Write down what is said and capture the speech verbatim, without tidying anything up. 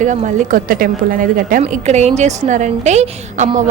మళ్ళీ కొత్త టెంపుల్ అనేది కట్టాం. ఇక్కడ ఏం చేస్తున్నారంటే అమ్మ.